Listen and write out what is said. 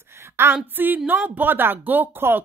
Aunty, no bother go court.